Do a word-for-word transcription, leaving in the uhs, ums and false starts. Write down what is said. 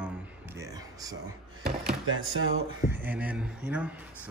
Um, yeah, so that's out, and then, you know, so.